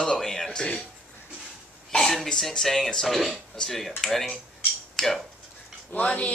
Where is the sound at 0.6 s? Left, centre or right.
Centre.